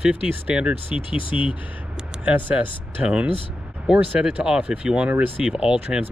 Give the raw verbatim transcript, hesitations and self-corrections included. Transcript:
fifty standard C T C S S tones, or set it to off if you want to receive all transmissions.